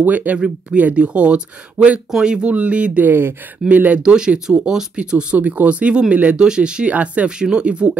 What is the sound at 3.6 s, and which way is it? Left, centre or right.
Speech, right.